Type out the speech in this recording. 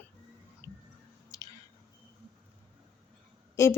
এই।